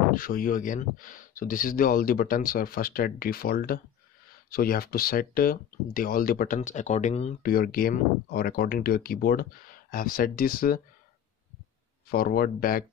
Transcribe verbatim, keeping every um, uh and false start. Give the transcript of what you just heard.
Show you again. So this is the all the buttons are first at default. So you have to set uh, the all the buttons according to your game or according to your keyboard. I have set this uh, forward, back,